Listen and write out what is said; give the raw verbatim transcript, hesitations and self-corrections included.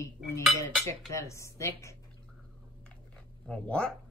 When you get a chick that is thick. A what?